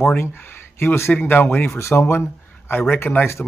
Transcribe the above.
Morning. He was sitting down waiting for someone. I recognized him.